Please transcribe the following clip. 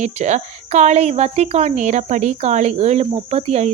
நேற்று காலை வத்திக்கான் நேரப்படி காலை 7:35.